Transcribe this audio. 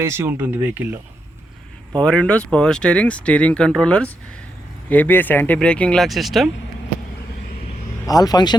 AC ఉంటుంది వెహికల్లో. Power windows, power steering, steering controllers, ABS, anti braking lock system, all function.